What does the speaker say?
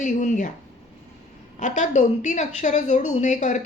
लिहून घ्या. आता 2-3 अक्षरं जोडून एक अर्थ.